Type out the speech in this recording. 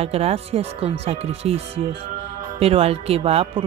Gracias con sacrificios, pero al que va por